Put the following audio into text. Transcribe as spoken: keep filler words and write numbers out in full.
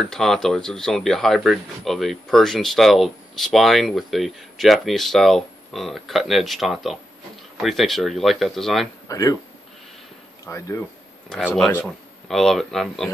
Tanto. It's, it's going to be a hybrid of a Persian style spine with a Japanese style uh, cut and edge tanto. What do you think, sir? You like that design? I do. I do. That's a nice I love it. one. I love it. I'm, I'm